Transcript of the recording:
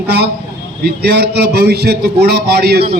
విద్యార్థుల భవిష్యత్తు కూడా పాడు చేస్తుంది.